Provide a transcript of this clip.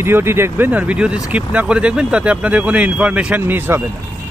ভিডিওটি দেখবেন আর ভিডিওটি স্কিপ না করে দেখবেন, তাতে আপনাদের কোনো ইনফরমেশান মিস হবে না।